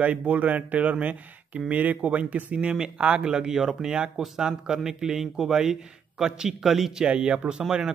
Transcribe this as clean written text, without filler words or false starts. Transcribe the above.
भाई बोल रहे हैं ट्रेलर में कि मेरे को भाई इनके सीने में आग लगी और अपने आग को शांत करने के लिए इनको भाई कच्ची कली चाहिए। आप लोग समझ रहे हैं ना।